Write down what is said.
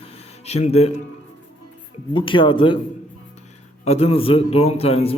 Şimdi bu kağıdı adınızı, doğum tarihinizi